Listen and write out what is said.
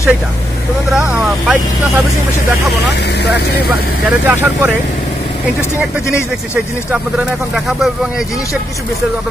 সেইটা। তো বন্ধুরা, বাইকটা সার্ভিসিং বেশি দেখাবো না। তো অ্যাকচুয়ালি গ্যারেজে আসার পরে ইন্টারেস্টিং একটা জিনিস দেখছি, সেই জিনিসটা আপনাদের আমি এখন দেখাবো এবং এই জিনিসের কিছু বিস্তারিত।